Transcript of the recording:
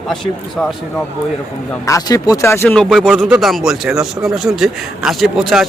80, 85, 90 এরকম দাম। 80, 85, 90 পর্যন্ত দাম বলছে। দর্শক, আমরা শুনছি 80, 85।